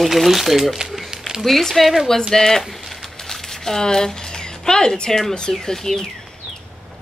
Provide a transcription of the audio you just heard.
What was your least favorite? Least favorite was that, probably the tiramisu cookie.